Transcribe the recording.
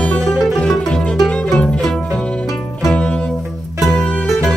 (no speech)